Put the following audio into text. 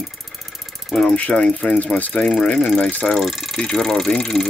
When I'm showing friends my steam room and they say, oh, geez, you've got a lot of engines.